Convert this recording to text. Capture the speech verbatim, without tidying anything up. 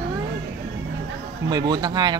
mười bốn tháng hai năm.